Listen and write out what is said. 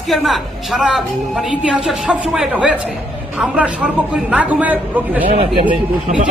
না, সারা মানে ইতিহাসের সব সময় এটা হয়েছে। আমরা সর্বক্ষণ না ঘুমায় রোগীদের সেবা দিয়েছি।